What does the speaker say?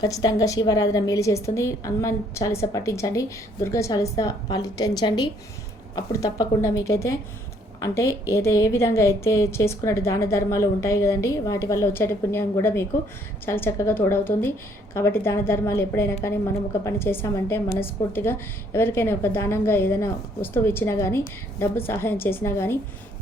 ఖచ్చితంగా శివారాధన మేలు చేస్తుంది. హనుమాన్ చాలీసా పఠించండి, దుర్గా చాలీసా పాటించండి. అప్పుడు తప్పకుండా మీకైతే అంటే ఏ విధంగా అయితే చేసుకున్న దాన ధర్మాలు ఉంటాయి కదండి, వాటి వల్ల వచ్చే పుణ్యం కూడా మీకు చాలా చక్కగా తోడవుతుంది. కాబట్టి దాన ధర్మాలు ఎప్పుడైనా కానీ మనం ఒక పని చేసామంటే మనస్ఫూర్తిగా ఎవరికైనా ఒక దానంగా ఏదైనా వస్తువు ఇచ్చినా కానీ, డబ్బు సహాయం చేసినా కానీ.